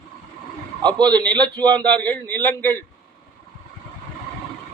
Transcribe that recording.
அப்போது நிலச்சுவாந்தார்கள் நிலங்கள்.